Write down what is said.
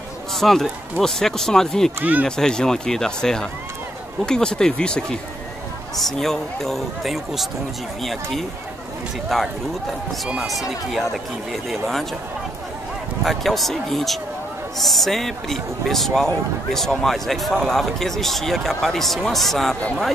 Sandra, você é acostumado a vir aqui nessa região aqui da Serra. O que você tem visto aqui? Sim, eu tenho o costume de vir aqui visitar a gruta. Sou nascido e criado aqui em Verdelândia. Aqui é o seguinte, sempre o pessoal mais velho falava que existia, que aparecia uma santa, mas